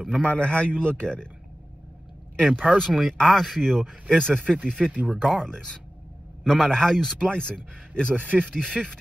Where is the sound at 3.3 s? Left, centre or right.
Centre.